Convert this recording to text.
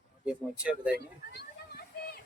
મોજે મોજ છે બધાને.